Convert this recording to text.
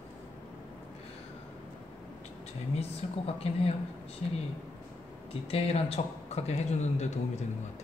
재밌을 것 같긴 해요. 확실히 디테일한 척하게 해주는데 도움이 되는 것 같아요.